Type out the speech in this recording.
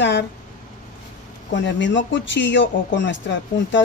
Con el mismo cuchillo o con nuestra punta.